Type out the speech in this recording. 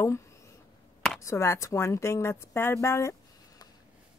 So that's one thing that's bad about it.